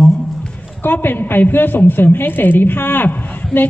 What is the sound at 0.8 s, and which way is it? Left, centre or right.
A woman's voice, left.